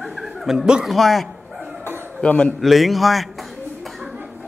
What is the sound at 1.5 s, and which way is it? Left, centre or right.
Dog, right.